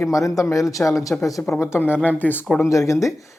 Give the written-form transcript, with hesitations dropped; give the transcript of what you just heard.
మరింత మేలు చేయాలని చెప్పేసి ప్రభుత్వం నిర్ణయం తీసుకోవడం జరిగింది.